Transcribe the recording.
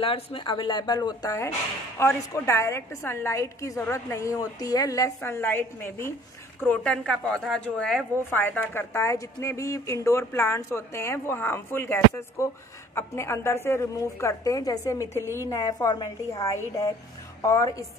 Colours में available होता है और इसको डायरेक्ट सनलाइट की ज़रूरत नहीं होती है। लेस सनलाइट में भी क्रोटन का पौधा जो है वो फ़ायदा करता है। जितने भी इंडोर प्लांट्स होते हैं वो हार्मफुल गैसेस को अपने अंदर से रिमूव करते हैं, जैसे मिथिलीन है, फॉर्मेल्डिहाइड है, और